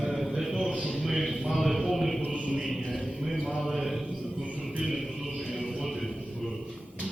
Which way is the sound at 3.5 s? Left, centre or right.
Centre.